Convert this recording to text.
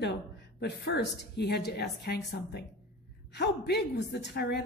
But first he had to ask Hank something. How big was the